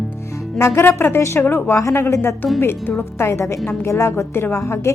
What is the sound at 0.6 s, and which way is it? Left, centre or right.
Speech, left.